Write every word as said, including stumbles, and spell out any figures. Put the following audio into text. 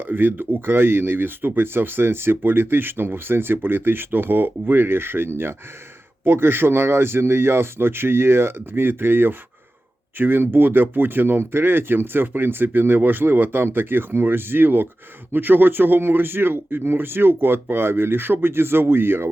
Від України, відступиться в сенсі політичному, в сенсі політичного вирішення. Поки що наразі не ясно, чи є Дмитрієв, чи він буде Путіном третім. Це, в принципі, не важливо. Там таких мурзілок. Ну, чого цього мурзір, мурзілку відправили, щоб дезавуїрувати.